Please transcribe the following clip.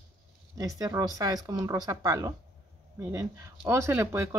Este rosa es como un rosa palo, miren. O se le puede